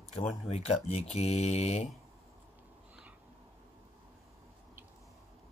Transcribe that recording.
Come on, wake up, JK.